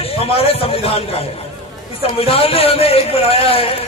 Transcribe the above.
हमारे संविधान का है। इस संविधान ने हमें एक बनाया है।